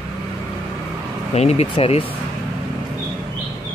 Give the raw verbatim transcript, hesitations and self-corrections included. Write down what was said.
Nah, ini Beat series.